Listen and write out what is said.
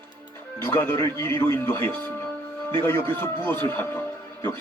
누가 너를 이리로 인도하였으며 네가 여기서 무엇을 하며 여기.